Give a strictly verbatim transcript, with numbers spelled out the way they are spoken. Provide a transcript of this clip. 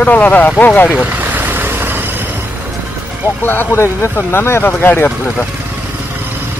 डलाएर आएको गाडीहरू पक्ला कुदाइदिँदैछ नाना यता त गाडीहरूले त।